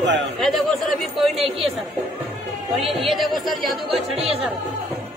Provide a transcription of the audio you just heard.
ये देखो सर, अभी कोई नहीं की है सर। और ये देखो सर, जादू का छड़ी है सर।